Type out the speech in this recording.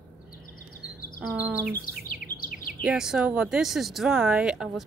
Yeah, so while this is dry, I was